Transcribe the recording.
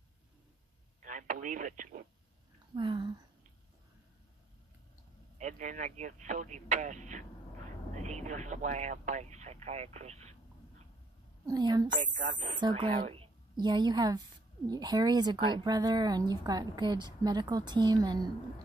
And I believe it. Wow. And then I get so depressed. I think this is why I have my psychiatrist. Yeah, I'm so glad. Harry. Yeah, you have, Harry is a great brother, and you've got good medical team, and